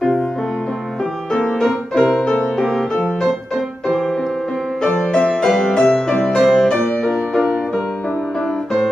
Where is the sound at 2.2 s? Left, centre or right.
Left.